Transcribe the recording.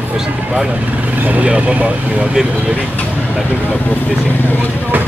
Kikosi kipana, pamoja na kwamba ni wageni kwenye ligi, lakini tuna confidence ya kutosha.